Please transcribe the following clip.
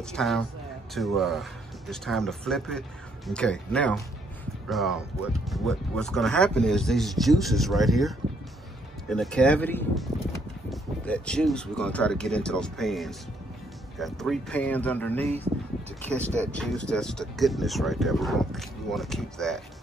It's time to flip it. Okay, now what's gonna happen is these juices right here in the cavity, that juice, we're gonna try to get into those pans. Got 3 pans underneath to catch that juice. That's the goodness right there. We want to keep that.